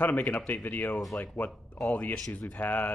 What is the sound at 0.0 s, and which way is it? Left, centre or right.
Speech, left.